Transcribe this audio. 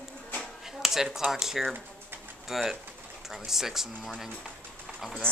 It's 8 o'clock here, but probably 6 in the morning over there.